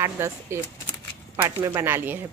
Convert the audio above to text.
8-10 एक पार्ट में बना लिए हैं।